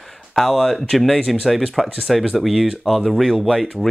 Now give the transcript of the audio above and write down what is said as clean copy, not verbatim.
Our gymnasium sabres, practice sabres that we use, are the real weight,